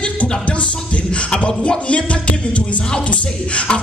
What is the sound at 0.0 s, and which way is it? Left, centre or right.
Music, left.